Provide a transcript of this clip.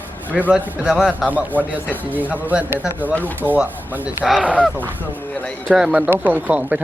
เวฟ110ไปทำ53อ่ะวันเดียวเสร็จจริงๆครับเพื่อนๆแต่ถ้าเกิดว่าลูกโตอ่ะมันจะช้าเพราะมันส่งเครื่องมืออะไรอีก ใช่ มันต้องส่งของไป